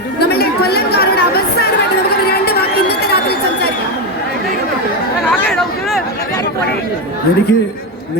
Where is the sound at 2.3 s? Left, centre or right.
Left.